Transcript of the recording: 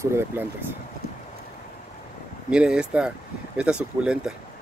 De plantas. Mire esta suculenta.